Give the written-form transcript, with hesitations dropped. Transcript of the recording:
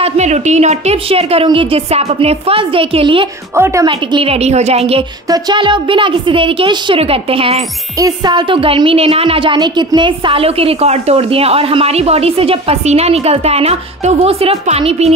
साथ में रूटीन और टिप्स शेयर करूंगी जिससे आप अपने फर्स्ट डे के लिए ऑटोमेटिकली रेडी हो जाएंगे। तो चलो बिना किसी देरी के शुरू करते हैं। इस साल तो गर्मी ने ना जाने कितने सालों के रिकॉर्ड तोड़ दिए हैं और हमारी बॉडी से जब पसीना निकलता है ना तो वो सिर्फ पानी पीने।